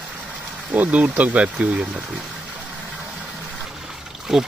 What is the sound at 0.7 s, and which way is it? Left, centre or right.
Speech, right.